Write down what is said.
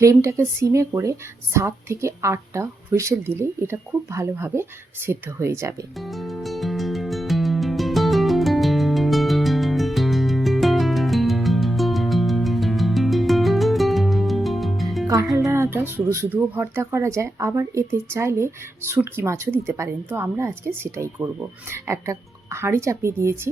ফ্লেমটাকে সিমে করে 7 থেকে 8টা হুইসেল দিলেই এটা খুব ভালোভাবে সেদ্ধ হয়ে যাবে। কাঁঠাল ডাঁটাটা শুধু শুধুও ভর্তা করা যায়, আবার এতে চাইলে শুটকি মাছও দিতে পারেন। তো আমরা আজকে সেটাই করব। একটা হাঁড়ি চাপিয়ে দিয়েছি।